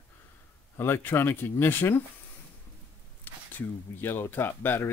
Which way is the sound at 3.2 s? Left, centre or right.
Left.